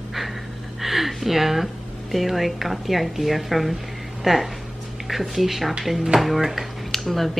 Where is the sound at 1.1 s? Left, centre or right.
Centre.